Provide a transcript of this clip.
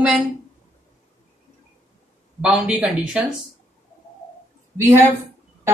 Neumann boundary conditions. We have.